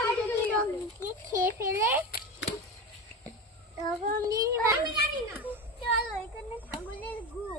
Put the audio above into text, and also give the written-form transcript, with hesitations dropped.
যদি রোগীকে খেয়ে ফেলে তখন চলো এখানে ছাগলের গু।